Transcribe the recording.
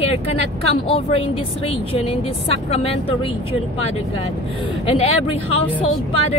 Cannot come over in this region, in this Sacramento region, Father God. And every household, Father.